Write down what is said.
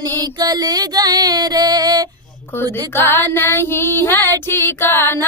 निकल गए रे, खुद का नहीं है ठिकाना।